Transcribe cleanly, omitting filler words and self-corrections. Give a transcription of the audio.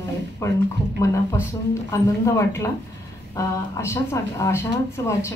पण खूप मनापासून आनंद वाटला. अशाच वाचक.